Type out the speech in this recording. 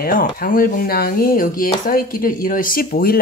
방울복랑이 여기에 써있기를 1월 15일.